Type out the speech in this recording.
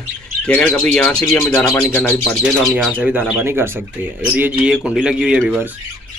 कि अगर कभी यहाँ से भी हमें दाना पानी करना पड़ जाए तो हम यहाँ से भी दाना पानी कर सकते हैं। और ये जी ये कुंडी लगी हुई है व्यूअर्स।